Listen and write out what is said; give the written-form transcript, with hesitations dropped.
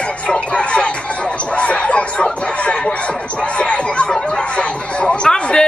I'm dead.